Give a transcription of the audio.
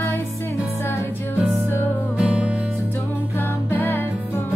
Inside your soul, so don't come back for.